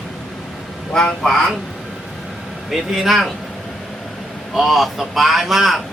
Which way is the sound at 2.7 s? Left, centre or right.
Centre.